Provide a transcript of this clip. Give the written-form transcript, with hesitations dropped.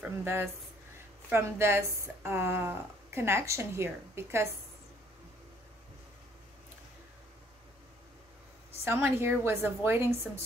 From this connection here, because someone here was avoiding some